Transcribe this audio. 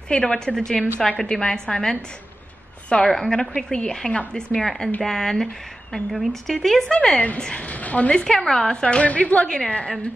Fedor to the gym so I could do my assignment. So I'm gonna quickly hang up this mirror and then I'm going to do the assignment on this camera, so I won't be vlogging it and